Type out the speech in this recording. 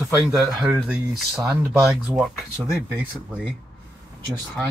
To find out how the sandbags work. So they basically just hang.